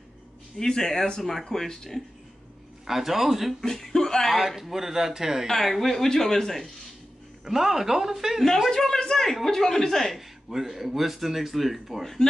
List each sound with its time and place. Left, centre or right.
0.6 s speech: centre
2.9 s speech: centre
3.6 s speech: centre
4.3 s speech: centre
5.5 s speech: centre
7.4 s speech: centre
8.6 s speech: centre
10.5 s speech: centre